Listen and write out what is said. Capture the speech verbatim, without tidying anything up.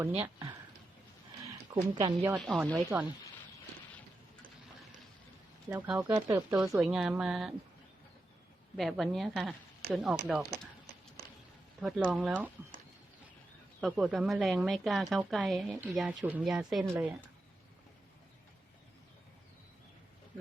นเนี้ย คุ้มกันยอดอ่อนไว้ก่อน แล้วเขาก็เติบโตสวยงามมา แบบวันนี้ค่ะ จนออกดอก ทดลองแล้ว ปรากฏว่าแมลงไม่กล้าเข้าใกล้ยาฉุนยาเส้นเลยอะ